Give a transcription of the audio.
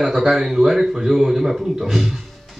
A tocar en lugares, pues yo me apunto.